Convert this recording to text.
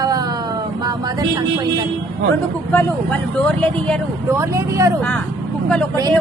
మా మదర్ చనిపోయిందని. రెండు కుక్కలు, వాళ్ళు డోర్లే తీయరు. డోర్లే తీయరు. కుక్కలు ఒకటే.